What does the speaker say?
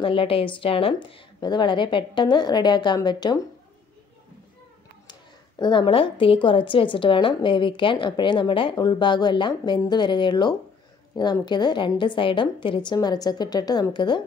നല്ല ടേസ്റ്റാണ്. അപ്പോൾ ഇത് വളരെ പെട്ടെന്ന് റെഡിയാക്കാൻ പറ്റും. ഇത് നമ്മൾ തീ കുറച്ച് വെച്ചിട്ട് വേണം വേവിക്കാൻ. അപ്പോഴേ നമ്മുടെ ഉൾഭാഗമെല്ലാം വെന്ത് വരികയുള്ളൂ. ഇനി നമുക്കിത് രണ്ട് സൈഡും തിരിച്ചും മറിച്ചൊക്കെ ഇട്ടിട്ട് നമുക്കിത്